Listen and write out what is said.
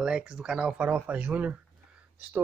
Alex do canal Farofa Júnior. Estou